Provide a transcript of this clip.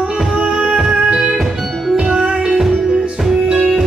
Why didn't you?